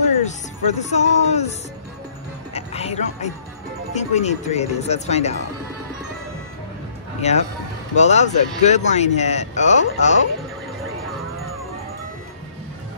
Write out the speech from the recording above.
For the saws. I think we need 3 of these. Let's find out. Yep. Well, that was a good line hit. Oh, oh.